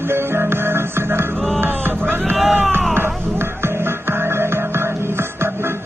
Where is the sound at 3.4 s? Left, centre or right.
Right.